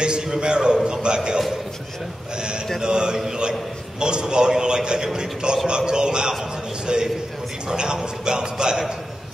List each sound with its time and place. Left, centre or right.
0.0 s a man's voice: right